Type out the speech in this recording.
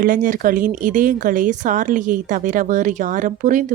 இளைஞர்களின் இதயங்களை சார்லியை தவிர வேறு யாரும் புரிந்து